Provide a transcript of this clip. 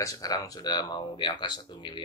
Sekarang sudah mau di angka 1 miliar.